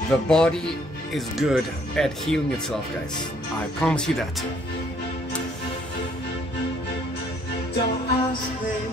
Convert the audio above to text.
The body is good at healing itself, guys. I promise you that. Don't ask me.